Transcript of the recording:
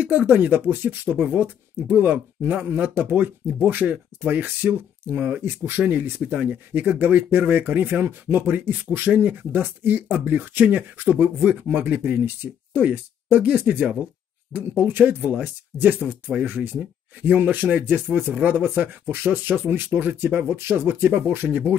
Никогда не допустит, чтобы вот было над тобой больше твоих сил искушения или испытания. И как говорит 1 Коринфянам, но при искушении даст и облегчение, чтобы вы могли перенести. То есть, так если дьявол получает власть действовать в твоей жизни, и он начинает действовать, радоваться, вот сейчас уничтожит тебя, вот сейчас вот тебя больше не будет.